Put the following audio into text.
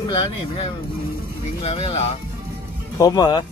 ไปแล้วนี่ไม่ใช่มึงทิ้งแล้วไม่ใช่เหรอ ผมเหรอ?